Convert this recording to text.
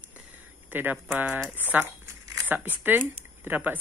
Kita dapat sub piston, kita dapat.